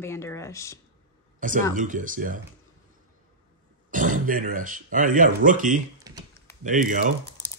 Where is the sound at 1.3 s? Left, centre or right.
Right.